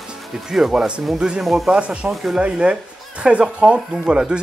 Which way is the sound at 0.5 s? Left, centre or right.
Centre.